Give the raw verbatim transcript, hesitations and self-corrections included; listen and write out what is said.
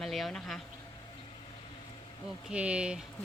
มาแล้วนะคะ โอเค